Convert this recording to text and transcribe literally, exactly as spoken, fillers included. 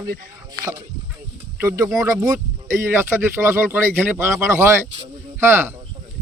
চোদ্দো পনেরোটা বুথ এই রাস্তা দিয়ে চলাচল করে, এখানে পারাপার হয়। হ্যাঁ।